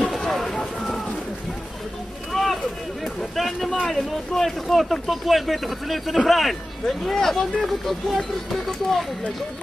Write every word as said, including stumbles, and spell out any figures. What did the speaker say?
Питань немає, ну одної такого там толпою бити, пацани, це неправильно. Та ні, вони за толпою прийшли додому, блядь.